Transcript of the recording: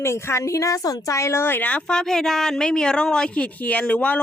หนึ่งคันที่น่าสนใจเลยนะฝ้าเพดานไม่มีร่องรอยขีดเขียนหรือว่า